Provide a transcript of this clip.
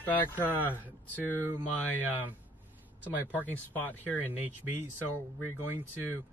Back to my parking spot here in HB. So we're going to